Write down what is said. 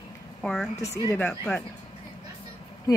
Or just eat it up, but yeah.